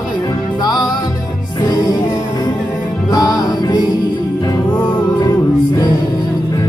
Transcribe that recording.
Darling, stand by me. Oh, stand.